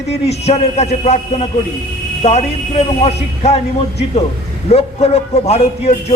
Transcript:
দিন ঈশ্বরের কাছে প্রার্থনা করি, দারিদ্র এবং অশিক্ষায় নিমজ্জিত লক্ষ লক্ষ ভারতীয়ের।